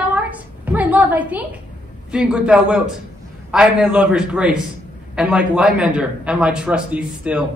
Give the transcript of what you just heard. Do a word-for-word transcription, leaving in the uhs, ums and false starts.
Thou art? My love, I think. Think what thou wilt. I am thy lover's grace, and like Limander am I trusty still.